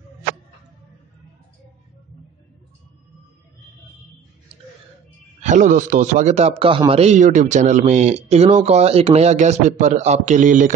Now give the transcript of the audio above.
Hello दोस्तों, स्वागत है आपका हमारे YouTube channel में। इग्नू का एक नया गैस पेपर आपके लिए लेकर।